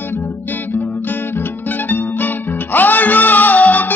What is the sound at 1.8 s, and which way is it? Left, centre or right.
Music, left.